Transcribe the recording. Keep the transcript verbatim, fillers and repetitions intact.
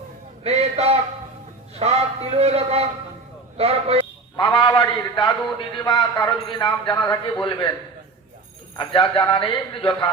মেতক সব তিলোদকং তর্পয়। মামা বাড়ির দাদু দিদিমা কারো যদি নাম জানা থাকে বলবেন, আর যা জানা নেই যথা।